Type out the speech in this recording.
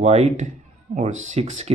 White और 6 की।